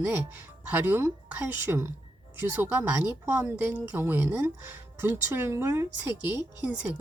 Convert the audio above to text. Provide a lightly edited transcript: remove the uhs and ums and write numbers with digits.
바륨, 칼슘, 규소가 많이 포함된 경우에는 분출물 색이 흰색을.